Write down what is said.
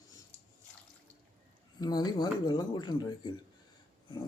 മതി മതി, വെള്ളം കൂട്ടണ്ട.